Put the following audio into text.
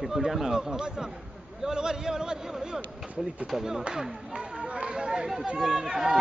Juliana Solito estaba, ¿no? Este chico.